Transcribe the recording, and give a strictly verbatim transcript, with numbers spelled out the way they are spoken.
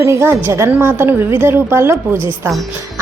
జగన్మాతను వివిధ రూపాల్లో పూజిస్తాం.